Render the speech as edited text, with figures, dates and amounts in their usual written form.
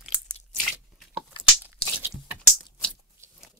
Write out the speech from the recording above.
(no speech)